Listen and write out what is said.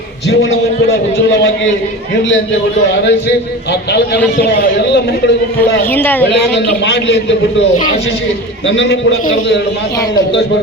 ಜೀವನವೂ ಕೂಡ ಉಜ್ವಲವಾಗಿ ಇರಲಿ ಅಂತ ಹೇಳ್ಬಿಟ್ಟು ಹಾರೈಸಿ, ಆ ಕಾಲಕಾಲೇಶ್ವರ ಎಲ್ಲ ಮಕ್ಕಳಿಗೂ ಕೂಡ ಒಳ್ಳೆಯದನ್ನ ಮಾಡಲಿ ಅಂತ ಹೇಳ್ಬಿಟ್ಟು ಆಶಿಸಿ, ನನ್ನನ್ನು ಕೂಡ ಕರೆದು ಎರಡು ಮಾತನಾಡಲು ಅವಕಾಶ.